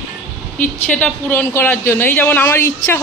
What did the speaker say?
ইচ্ছেটা পূরণ করার জন্য। এই যেমন আমার ইচ্ছা।